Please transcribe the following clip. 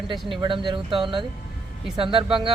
ఇవ్వడం జరుగుతూ ఉన్నది. ఈ సందర్భంగా.